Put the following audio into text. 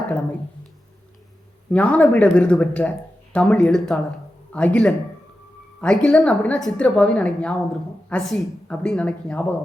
கிழமை ஞானபீட விருது பெற்ற தமிழ் எழுத்தாளர் அகிலன். அகிலன் அப்படின்னா சித்திரப்பாவின்னு எனக்கு ஞாபகம் வந்திருக்கும். அசி அப்படின்னு எனக்கு ஞாபகம்.